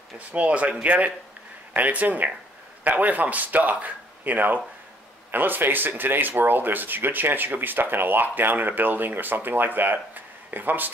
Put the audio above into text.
As small as I can get it, and it's in there. That way if I'm stuck, you know, and let's face it, in today's world, there's a good chance you could be stuck in a lockdown in a building or something like that. If I'm